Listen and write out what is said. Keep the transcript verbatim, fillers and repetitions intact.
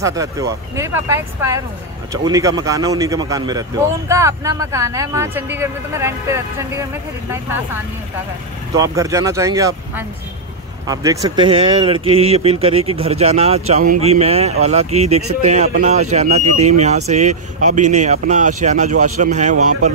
साथ रहते हो आप? मेरे पापा एक्सपायर हो गए हैं। अच्छा, उन्हीं का मकान है, उन्हीं के मकान में रहते हो? वो उनका अपना मकान है। वहाँ चंडीगढ़ में तो मैं रेंट पे रहती हूँ। चंडीगढ़ में खरीदना इतना आसान नहीं होता घर। तो आप घर जाना चाहेंगे आप? हाँ जी। आप देख सकते हैं, लड़की ही अपील करी कि घर जाना चाहूंगी मैं। हालांकि देख सकते हैं, अपना आशियाना की टीम यहाँ से अब इन्हें अपना आशियाना जो आश्रम है वहाँ पर।